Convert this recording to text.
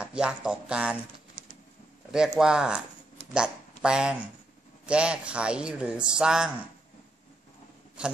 ยากต่อการ เรียกว่าดัดแปลง แก้ไขหรือสร้าง